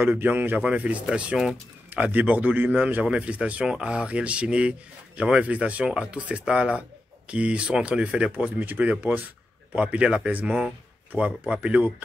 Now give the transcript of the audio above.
Le Bian, j'envoie mes félicitations à Debordo lui-même, j'envoie mes félicitations à Ariel Sheney, j'envoie mes félicitations à tous ces stars-là qui sont en train de faire des posts, de multiplier des posts pour appeler à l'apaisement, pour appeler au